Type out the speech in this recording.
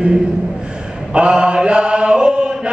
A la una.